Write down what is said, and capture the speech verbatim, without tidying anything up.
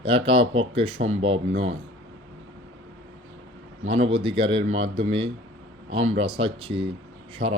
একা পক্ষে সম্ভব নয়। মানবাধিকারের মাধ্যমে আমরা চাচ্ছি সারা।